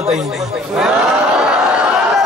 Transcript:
ايندي.